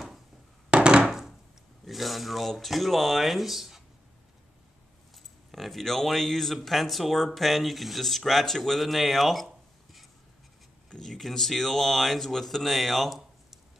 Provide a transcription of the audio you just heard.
You're going to draw two lines. And if you don't want to use a pencil or a pen, you can just scratch it with a nail, because you can see the lines with the nail.